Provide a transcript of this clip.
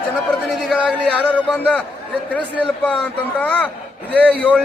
ಜನಪ್ರತಿನಿಧಿಗಳಾಗ್ಲಿ ಯಾರು ಬಂದ ತಿಳಿಸ್ಲಿಲ್ಲಪ್ಪ ಅಂತಂದ್ರ ಇದೇ 7.